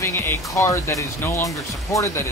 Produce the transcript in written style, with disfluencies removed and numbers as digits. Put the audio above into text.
A card that is no longer supported, that